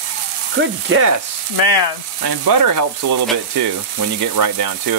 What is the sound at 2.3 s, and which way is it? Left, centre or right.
Sizzle, right.